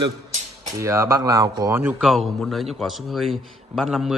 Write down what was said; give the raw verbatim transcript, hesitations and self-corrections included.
Lực. Thì à, bác nào có nhu cầu muốn lấy những quả súp hơi bát năm mươi.